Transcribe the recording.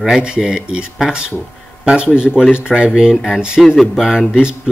Right here is Paxful. Paxful is equally thriving, and since the ban, this